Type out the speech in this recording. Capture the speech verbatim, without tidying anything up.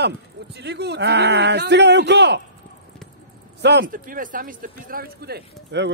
Оцели го, оцели го! А, стига, Илко! Сам! Стъпи, бе, сами стъпи, здравичко де! Его.